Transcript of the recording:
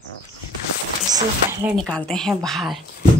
इसे पहले निकालते हैं बाहर।